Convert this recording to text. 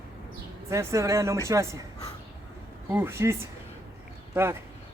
Це все в реальному часі. Фух, 6. Так.